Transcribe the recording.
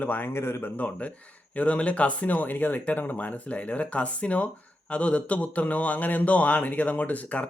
ഭയങ്കര ഒരു ബന്ധമുണ്ട്. ഇവർ തമ്മിൽ കസിനോ, എനിക്കത് വ്യക്തമായിട്ട് അങ്ങോട്ട് മനസ്സിലായില്ല. ഇവരെ കസിനോ അതോ ദത്തുപുത്രനോ അങ്ങനെ എന്തോ ആണ്, എനിക്കതങ്ങോട്ട് കറക്റ്റ്.